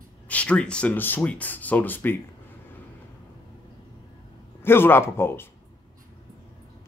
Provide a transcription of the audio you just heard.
streets and the suites, so to speak. Here's what I propose.